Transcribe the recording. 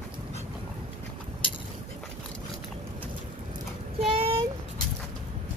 10.